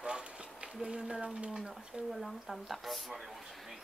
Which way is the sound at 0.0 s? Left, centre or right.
Right.